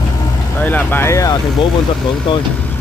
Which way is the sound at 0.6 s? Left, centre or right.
Centre.